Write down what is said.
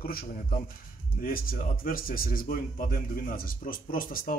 Закручивания там есть отверстие с резьбой под М12. Просто ставил.